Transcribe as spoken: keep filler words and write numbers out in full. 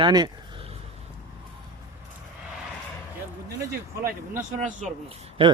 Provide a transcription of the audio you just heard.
Yani Ya bundan önce kolaydı. Bundan sonrası zor bunun. Evet.